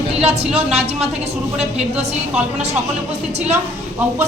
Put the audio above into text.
ছিল নাজিমা থেকে শুরু করে ফেরদৌসি, কল্পনা সকলে উপস্থিত ছিল।